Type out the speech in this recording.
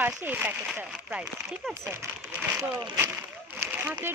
এই প্যাকেটটার প্রাইস, ঠিক আছে? তো হাতের।